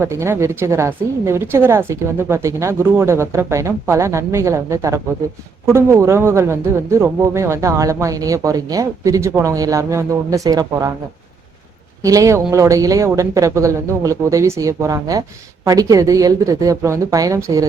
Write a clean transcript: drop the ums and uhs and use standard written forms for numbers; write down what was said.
பார்த்தீங்கன்னா விருச்சிக ராசி. இந்த விருச்சிக ராசிக்கு வந்து பார்த்தீங்கன்னா குருவோட வக்ர பயணம் பல நன்மைகளை வந்து தரப்போகுது. குடும்ப உறவுகள் வந்து வந்து ரொம்பவுமே வந்து ஆழமா இணைய போறீங்க. பிரிஞ்சு போனவங்க எல்லாருமே வந்து ஒன்று சேர போறாங்க. உங்களோட இளைய உடன்பிறப்புகள் வந்து உங்களுக்கு உதவி செய்ய போறாங்க. படிக்கிறது, எழுதுறது, அப்புறம் வந்து பயணம் செய்யறது.